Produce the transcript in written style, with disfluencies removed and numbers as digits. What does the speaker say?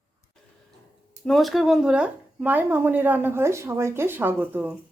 নমস্কার বন্ধুরা, মাই মামুনি রান্নাঘরে সবাইকে স্বাগত।